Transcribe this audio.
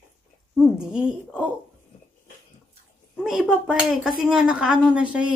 Hindi. Oh. May iba pa eh. Kasi nga nakaano na siya eh.